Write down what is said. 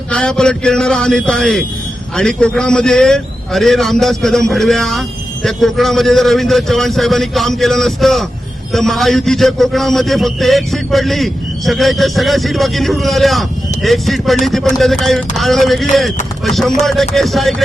कायापलट करणारा हा नेता आहे. आणि कोकणामध्ये, अरे रामदास कदम भडव्या, त्या कोकणामध्ये जर रवींद्र चव्हाण साहेबांनी काम केलं नसतं तर महायुतीच्या कोकणामध्ये फक्त एक सीट पडली, सगळ्याच्या सगळ्या सीट बाकी निवडून आल्या. एक सीट पडली, ती पण त्याचं काही कारण वेगळी आहेत, पण 100% स्ट्राईक.